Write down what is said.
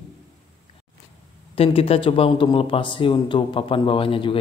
Dan kita coba untuk melepasi untuk papan bawahnya juga.